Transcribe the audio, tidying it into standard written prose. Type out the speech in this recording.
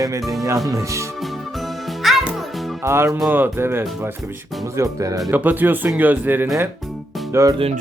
Bilemedin, yanlış. Armut. Armut, evet, başka bir şıkkımız yoktu herhalde. Kapatıyorsun gözlerini. Dördüncü.